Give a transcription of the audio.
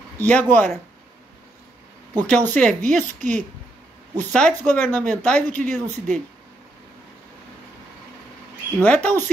E agora? Porque é um serviço que os sites governamentais utilizam-se dele. E não é tão